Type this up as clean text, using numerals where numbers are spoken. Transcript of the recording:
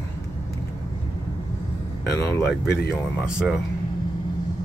And I'm like videoing myself.